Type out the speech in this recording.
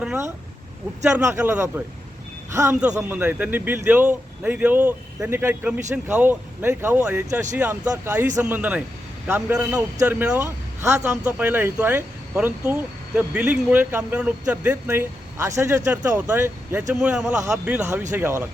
उपचार नाकारला जातो आहे, हा आमचा संबंध आहे. त्यांनी बिल देवो नाही देवो, त्यांनी काही कमिशन खावो नाही खावो, याच्याशी आमचा काही संबंध नाही. कामगारांना उपचार मिळावा हाच आमचा पहिला हेतू आहे. परंतु त्या बिलिंगमुळे कामगारांना उपचार देत नाही अशा ज्या चर्चा होत आहे, याच्यामुळे आम्हाला हा बिल हा विषय घ्यावा लागतो.